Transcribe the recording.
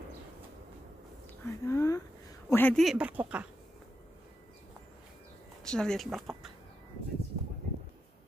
هذا وهذه برقوقه، الشجرة ديال البرقوق.